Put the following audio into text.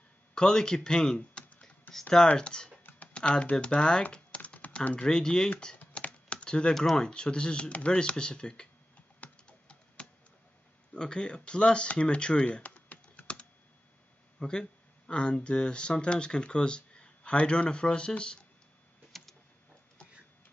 Colicky pain start at the back and radiate to the groin. So this is very specific. Okay, plus hematuria. Okay, and sometimes can cause hydronephrosis.